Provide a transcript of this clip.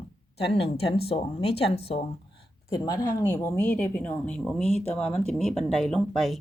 ชั้นหนึ่งชั้นสองมีชั้นสอง ขึ้นมาทางนี้บ่มีเด้พี่น้องนี่บ่มีแต่ว่ามันจะมีบันไดลงไป